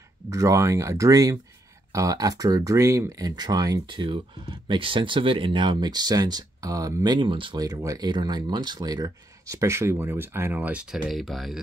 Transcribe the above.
Drawing a dream after a dream and trying to make sense of it, and now it makes sense many months later, what, 8 or 9 months later, especially when it was analyzed today by the